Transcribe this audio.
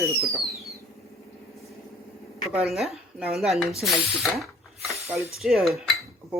இருக்கட்டும். இப்போ பாருங்கள், நான் வந்து 5 நிமிஷம் கழிச்சிட்டேன். கழிச்சிட்டு இப்போ.